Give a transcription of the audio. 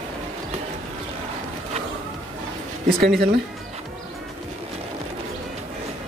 इस कंडीशन में।